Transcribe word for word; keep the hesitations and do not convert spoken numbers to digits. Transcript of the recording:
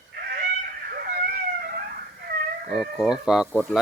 ก็ขอฝากกดไล